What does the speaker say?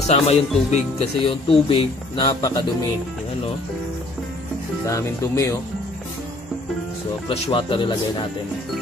Kasama yung tubig kasi yung tubig napakadumi. Ayan, oh. Daming dumi, oh. So fresh water ilagay natin.